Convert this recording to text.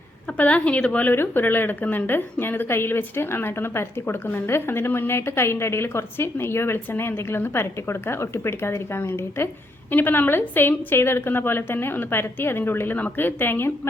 അപ്പോൾ അതാ ഇനി ഇതുപോലെ ഒരു ഉരുള എടുക്കുന്നുണ്ട്. ഞാനിത് കയ്യിൽ വെച്ചിട്ട് നന്നായിട്ടൊന്ന് പരത്തി കൊടുക്കുന്നുണ്ട്. അതിന് മുന്നായിട്ട് കൈയിന്റെ അടിയിൽ കുറച്ച് നെയ്യോ വെളിച്ചെണ്ണയോ എന്തെങ്കിലും ഒന്ന് പരട്ടി കൊടുക്കുക, ഒട്ടിപ്പിടിക്കാതിരിക്കാൻ വേണ്ടിയിട്ട്. ഇനിയിപ്പോൾ നമ്മൾ സെയിം ചെയ്തെടുക്കുന്ന പോലെ തന്നെ ഒന്ന് പരത്തി അതിന്റെ ഉള്ളിൽ നമുക്ക് തേങ്ങയും